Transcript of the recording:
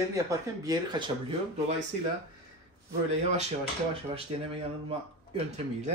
Yaparken bir yeri kaçabiliyor. Dolayısıyla böyle yavaş yavaş yavaş yavaş deneme yanılma yöntemiyle.